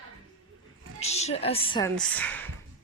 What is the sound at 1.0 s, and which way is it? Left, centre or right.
Speech, centre.